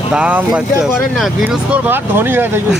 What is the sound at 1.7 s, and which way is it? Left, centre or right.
Speech, right.